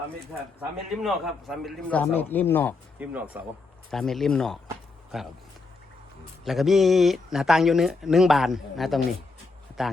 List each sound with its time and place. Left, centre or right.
0.9 s speech: centre
3.0 s speech: centre
6.4 s speech: centre